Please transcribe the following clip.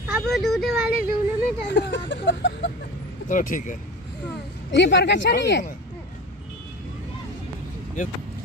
अब दूध वाले झूले में चलो आपको। चलो ठीक है। ये पार्क अच्छा नहीं है? ये।